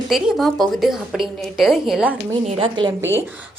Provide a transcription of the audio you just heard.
தெரியவா போகுது அப்படின்னுட்டு எல்லாருமே நேராக கிளம்பி.